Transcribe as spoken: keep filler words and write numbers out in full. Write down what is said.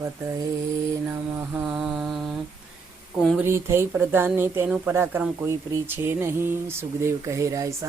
પતયે નમઃ. કુંવરી થઈ પ્રધાનની, તેનું પરાક્રમ કોઈ પ્રી છે નહીં. સુખદેવ કહે, રાય.